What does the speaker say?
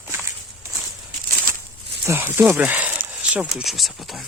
Так, добре, ще включуся потім.